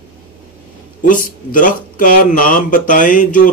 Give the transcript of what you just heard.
उस दरख्त का नाम बताएं जो।